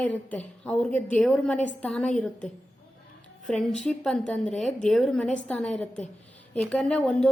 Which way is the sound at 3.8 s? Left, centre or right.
Centre.